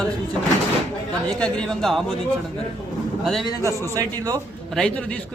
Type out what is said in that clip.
సూచన చేసి దాన్ని ఏకగ్రీవంగా ఆమోదించడం జరిగింది. అదేవిధంగా సొసైటీలో రైతులు తీసుకున్న.